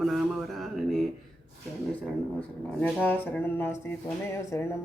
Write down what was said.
నామ వరాననే. శరణు శరణు శరణు అన్యథా శరణం నాస్తి త్వమేవ శరణం.